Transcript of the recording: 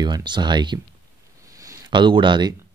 സഹായിക്കും. അതുകൂടാതെ.